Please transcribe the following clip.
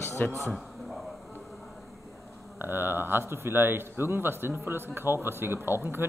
Setzen. Hast du vielleicht irgendwas Sinnvolles gekauft, was wir gebrauchen können?